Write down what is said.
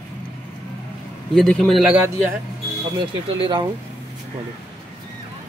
ये देखिए मैंने लगा दिया है। अब मैं एक्सीलेटर ले रहा हूँ।